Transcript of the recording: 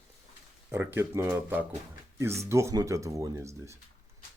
Ракетную атаку. И сдохнуть от вони здесь.